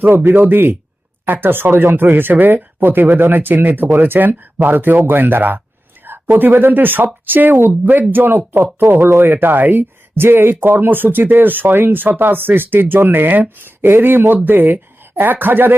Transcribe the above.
বিরোধী একটা ষড়যন্ত্র হিসেবে প্রতিবেদনে চিহ্নিত করেছেন ভারতীয় গোয়েন্দারা। প্রতিবেদনটির সবচেয়ে উদ্বেগজনক তথ্য হলো এটাই যে এই কর্মসূচিতে সহিংসতা সৃষ্টির জন্য এরই মধ্যে 1000-এর